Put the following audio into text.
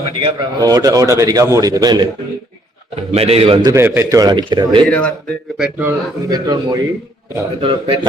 ஆட்டோமேட்டிக்காக மூடிடும். என்ன மற்ற இது வந்து பெட்ரோல் அடிக்கிறது. இதுல வந்து பெட்ரோல் மூடி.